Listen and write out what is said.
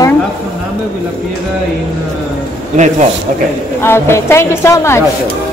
Platform number will appear in Later on. Okay. Okay, thank you so much. Yeah, sure.